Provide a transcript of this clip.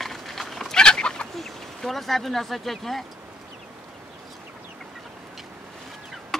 Tola sabi nasa keke.